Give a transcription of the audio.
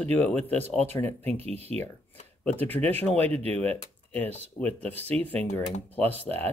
Do it with this alternate pinky here. But the traditional way to do it is with the C fingering plus that.